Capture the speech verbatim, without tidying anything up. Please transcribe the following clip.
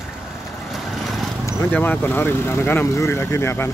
Huyu jamaa ako na orange inaonekana mzuri lakini hapana.